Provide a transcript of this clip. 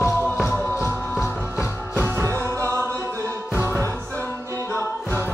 Sierra de techo encendida.